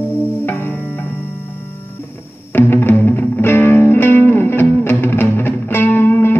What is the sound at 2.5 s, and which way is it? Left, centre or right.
Music, left.